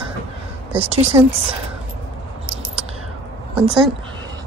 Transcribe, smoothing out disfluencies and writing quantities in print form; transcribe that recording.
There's 2 cents, 1 cent.